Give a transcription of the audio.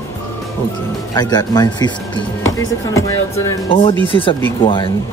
Okay, I got my 50. These are kind of my odds and ends. Oh, this is a big one.